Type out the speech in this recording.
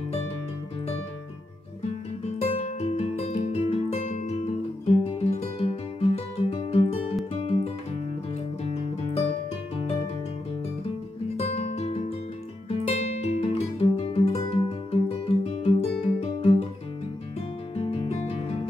(no speech)